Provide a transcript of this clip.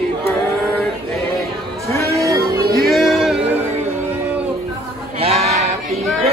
Birthday to you. Happy.